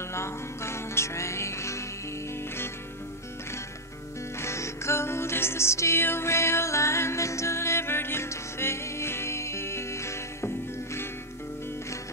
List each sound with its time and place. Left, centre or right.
0.1 s music: left
4.4 s music: left